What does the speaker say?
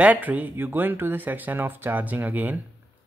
Battery, you going to the section of charging again.